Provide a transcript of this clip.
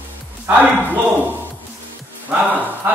How you blow? Rama, how